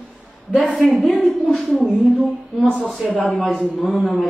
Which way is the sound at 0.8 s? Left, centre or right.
Centre.